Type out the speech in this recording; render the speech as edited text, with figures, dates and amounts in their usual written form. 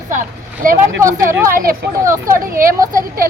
Sir. 11కి వస్తారు. ఆయన ఎప్పుడు వస్తాడు, ఏమొస్తుంది.